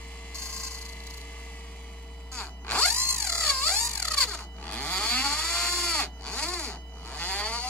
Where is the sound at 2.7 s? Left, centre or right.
Centre.